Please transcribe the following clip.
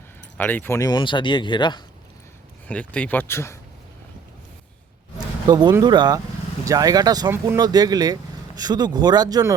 আর এই ফণি মনসা দিয়ে ঘেরা, দেখতেই পাচ্ছ। তো বন্ধুরা, জায়গাটা সম্পূর্ণ দেখলে শুধু ঘোরার জন্য।